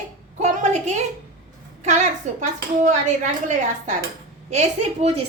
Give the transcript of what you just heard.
కొమ్ములకి colours పసుపు అని రంగులు వేస్తారు, వేసి పూజిస్తారు.